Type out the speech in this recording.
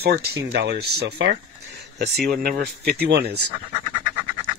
$14 so far. Let's see what number 51 is.